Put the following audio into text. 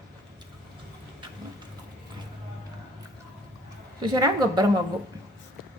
చూసారా గొబ్బర మవ్వు.